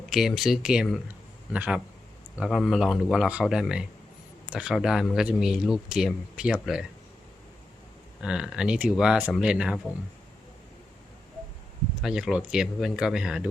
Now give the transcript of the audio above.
เกมซื้อเกมนะครับ แล้วก็มาลองดูว่าเราเข้าได้ไหม ถ้าเข้าได้มันก็จะมีรูปเกมเพียบเลย อันนี้ถือว่าสำเร็จนะครับผม ถ้าอยากโหลดเกมเพื่อนๆก็ไปหาดู